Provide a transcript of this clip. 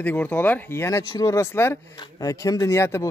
O'rtoqlar, yana tushiraverasizlar. Kimni niyati bo'lsa.